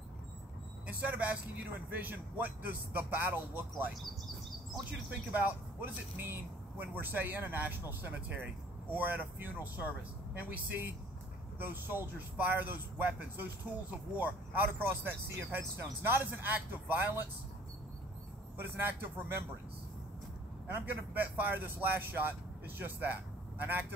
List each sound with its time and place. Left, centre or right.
0.8 s speech: right
5.3 s speech: right
18.6 s speech: right
20.6 s speech: right